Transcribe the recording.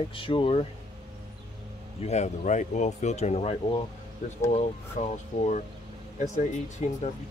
Make sure you have the right oil filter and the right oil. This oil calls for SAE 10W.